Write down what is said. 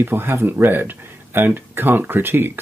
People haven't read and can't critique.